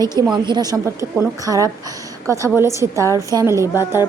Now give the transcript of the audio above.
কি মম হীরা সম্পর্কে কোনো খারাপ কথা বলেছি তার ফ্যামিলি বা তার?